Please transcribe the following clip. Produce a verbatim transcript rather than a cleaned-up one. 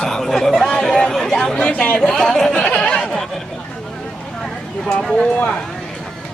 สามคน ได้เลยนี่จะเอาแก่ด้วยกัน อยู่บ่อบัว